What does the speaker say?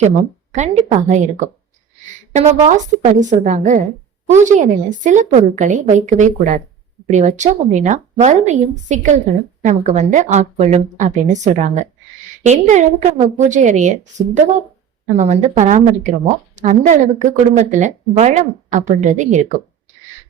கண்டிப்பாக இருக்கும். நம்ம வாஸ்துப்படி சொல்றாங்க, பூஜை அறையில சில பொருட்களை வைக்கவே கூடாது. இப்படி வச்சோம் அப்படின்னா வறுமையும் சிக்கல்களும் நமக்கு வந்து ஆட்கொள்ளும் அப்படின்னு சொல்றாங்க. எந்த அளவுக்கு நம்ம பூஜை அறைய சுத்தமா நம்ம வந்து பராமரிக்கிறோமோ அந்த அளவுக்கு குடும்பத்துல வளம் அப்படின்றது இருக்கும்.